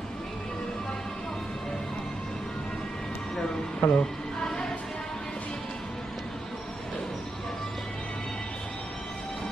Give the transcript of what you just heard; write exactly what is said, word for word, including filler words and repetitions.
Hello. Hello.